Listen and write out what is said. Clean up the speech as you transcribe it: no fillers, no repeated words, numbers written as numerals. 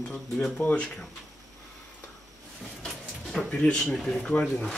Тут две полочки, поперечные перекладины.